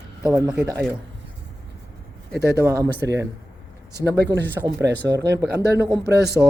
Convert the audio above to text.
Ito, may makita kayo. Ito mga kamaster yan. Sinabay ko na siya sa compressor. Ngayon, pag andar ng compressor,